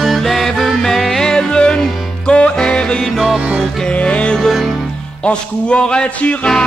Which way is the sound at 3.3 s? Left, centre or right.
Right.